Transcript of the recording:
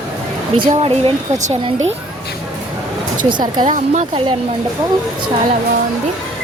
విజయవాడ ఈవెంట్కి వచ్చానండి. చూసారు కదా, అమ్మ కళ్యాణ మండపం చాలా బాగుంది.